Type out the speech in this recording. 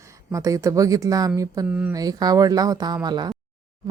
मग आता इथं बघितलं आम्ही, पण एक आवडला होता आम्हाला.